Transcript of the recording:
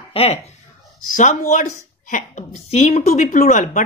है। Some words seem to be plural but